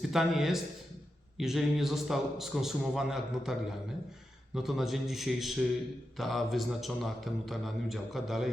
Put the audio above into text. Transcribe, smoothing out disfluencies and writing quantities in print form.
Pytanie jest, jeżeli nie został skonsumowany akt notarialny, no to na dzień dzisiejszy ta wyznaczona aktem notarialnym działka dalej